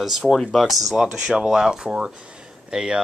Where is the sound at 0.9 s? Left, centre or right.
Centre.